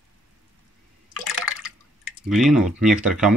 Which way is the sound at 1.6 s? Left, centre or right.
Centre.